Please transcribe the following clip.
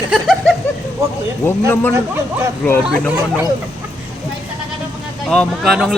Huwag naman. Grabe naman, oh. Oh, magkano ang